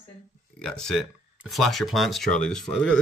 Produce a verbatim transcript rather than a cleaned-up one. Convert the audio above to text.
That's it. Flash your plants, Charlie. Just look at